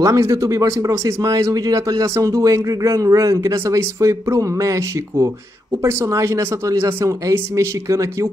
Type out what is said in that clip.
Olá, amigos do YouTube, bora sim pra vocês mais um vídeo de atualização do Angry Gun Run, que dessa vez foi pro México. O personagem dessa atualização é esse mexicano aqui, o